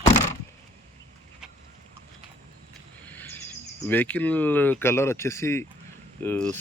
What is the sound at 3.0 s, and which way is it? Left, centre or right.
Speech, centre.